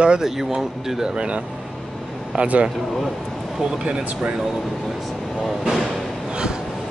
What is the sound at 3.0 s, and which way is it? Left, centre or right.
Speech, centre.